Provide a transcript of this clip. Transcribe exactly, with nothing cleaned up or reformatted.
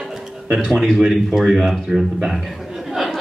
That twenty's waiting for you after at the back.